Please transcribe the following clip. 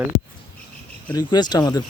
Request আমাদের।